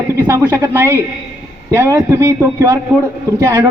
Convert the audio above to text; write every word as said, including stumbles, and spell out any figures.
तुम्ही सांगू शकत नाही. त्यावेळेस तुम्ही तो Q R code तुमच्या अँड्रॉइड.